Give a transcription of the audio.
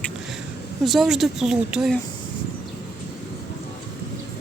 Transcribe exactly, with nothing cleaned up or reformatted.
Завжди плутаю.